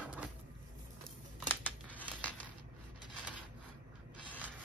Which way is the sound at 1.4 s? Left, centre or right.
Centre.